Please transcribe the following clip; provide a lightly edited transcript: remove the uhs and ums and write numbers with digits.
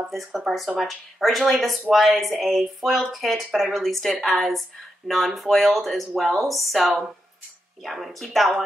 This clip art so much. Originally this was a foiled kit, but I released it as non-foiled as well. So yeah, I'm gonna keep that one.